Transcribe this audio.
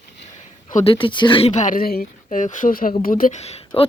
Ходити цілий березень. Якщо так буде, от.